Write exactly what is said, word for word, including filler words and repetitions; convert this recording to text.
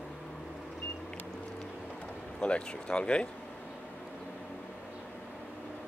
Electric tailgate.